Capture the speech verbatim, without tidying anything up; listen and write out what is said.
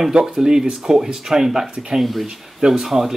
Doctor Leavis caught his train back to Cambridge, there was hardly